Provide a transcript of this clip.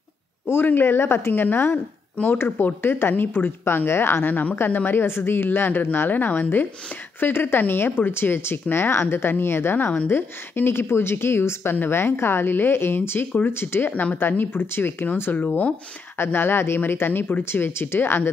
ஊருங்களெல்லாம் பார்த்திங்கன்னா மோட்ரு போட்டு தண்ணி பிடிப்பாங்க. ஆனால் நமக்கு அந்த மாதிரி வசதி இல்லைன்றதுனால நான் வந்து ஃபில்ட்ரு தண்ணியை பிடிச்சி வச்சுக்கினேன். அந்த தண்ணியை தான் நான் வந்து இன்றைக்கி பூஜைக்கு யூஸ் பண்ணுவேன். காலையில் ஏஞ்சி குளிச்சுட்டு நம்ம தண்ணி பிடிச்சி வைக்கணும்னு சொல்லுவோம். அதனால அதே மாதிரி தண்ணி பிடிச்சி வச்சுட்டு அந்த